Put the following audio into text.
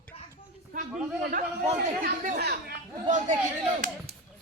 বল দেখি দিল, বল দেখি দিল।